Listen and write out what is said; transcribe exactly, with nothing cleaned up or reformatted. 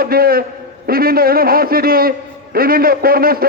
দিয়ে বিভিন্ন ইউনিভার্সিটি, বিভিন্ন কর্মস্থল।